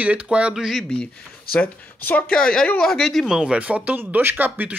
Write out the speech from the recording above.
Direito qual era do gibi, certo? Só que aí eu larguei de mão, velho. Faltando dois capítulos.